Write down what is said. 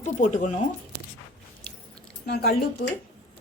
உப்பு போட்டுக்கணும். நான் கல்லுப்பு.